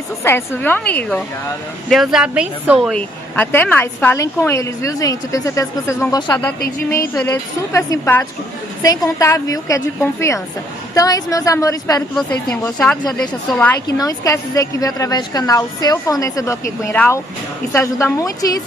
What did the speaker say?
Sucesso, viu, amigo? Obrigado. Deus abençoe. Até mais. Falem com eles, viu, gente? Eu tenho certeza que vocês vão gostar do atendimento. Ele é super simpático, sem contar, viu, que é de confiança. Então é isso, meus amores. Espero que vocês tenham gostado. Já deixa seu like. Não esquece de dizer que veio através do canal Seu Fornecedor aqui com Iral. Isso ajuda muitíssimo.